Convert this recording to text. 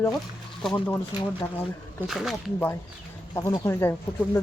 যখন তখন তোমাদের সঙ্গে আমার দেখা হবে। তো চলো এখন বাই, এখন ওখানে যাই, প্রচণ্ড।